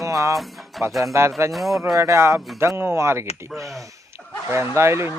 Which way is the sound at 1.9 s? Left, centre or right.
Right.